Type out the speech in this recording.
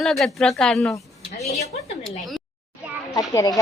અલગ જ પ્રકારનો. અત્યારે.